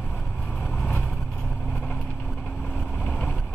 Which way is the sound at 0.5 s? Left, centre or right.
Centre.